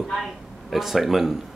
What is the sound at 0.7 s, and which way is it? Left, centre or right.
Speech, centre.